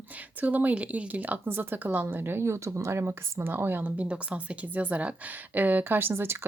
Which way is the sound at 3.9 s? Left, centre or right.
Centre.